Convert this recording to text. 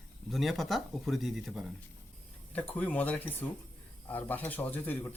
ধনিয়া পাতা উপরে দিয়ে দিতে পারেন। এটা খুবই মজার একটি স্যুপ আর বাসায় সহজে তৈরি করতে।